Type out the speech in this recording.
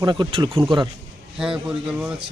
করছিল খুন করার? হ্যাঁ, পরিকল্পনা।